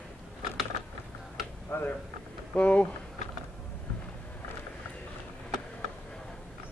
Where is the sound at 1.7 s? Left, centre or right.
Left.